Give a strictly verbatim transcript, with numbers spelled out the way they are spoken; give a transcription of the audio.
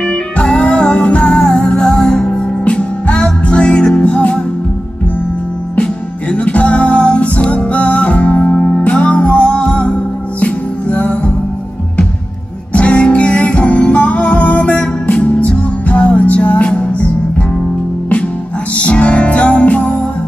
All my life I've played a part in the bombs above the ones you love. I'm taking a moment to apologize. I should have done more.